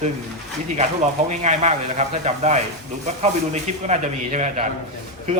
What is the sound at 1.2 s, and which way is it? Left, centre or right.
Speech, right.